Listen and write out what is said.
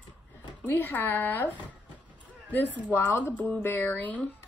We have this wild blueberry.